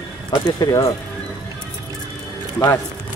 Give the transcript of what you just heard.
हो त्यसरी हो। बास।